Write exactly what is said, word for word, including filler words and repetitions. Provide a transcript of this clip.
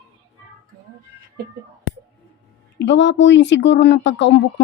Gosh. Gawa po yun siguro ng pagkaumbok.